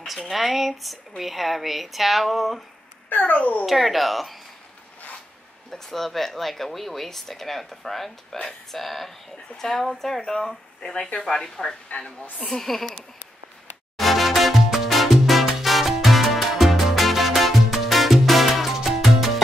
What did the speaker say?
Tonight we have a towel turtle. Looks a little bit like a wee-wee sticking out the front, but it's a towel turtle. They like their body part animals.